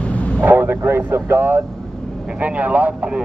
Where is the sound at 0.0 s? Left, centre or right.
Left.